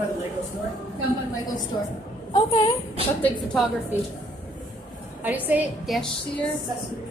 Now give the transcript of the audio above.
By the Lego store. Down by the Lego store. Okay. Something photography. How do you say it? Geschiere?